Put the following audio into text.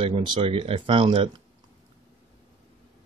Segment. So I found that.